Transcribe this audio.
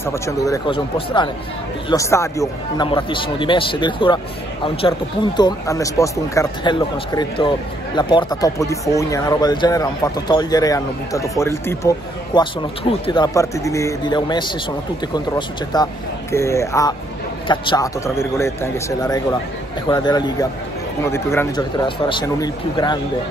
Sta facendo delle cose un po' strane. Lo stadio innamoratissimo di Messi, addirittura a un certo punto hanno esposto un cartello con scritto la porta topo di fogna, una roba del genere, l'hanno fatto togliere, hanno buttato fuori il tipo. Qua sono tutti dalla parte di Leo Messi, sono tutti contro la società che ha cacciato, tra virgolette, anche se la regola è quella della Liga, uno dei più grandi giocatori della storia, se non il più grande.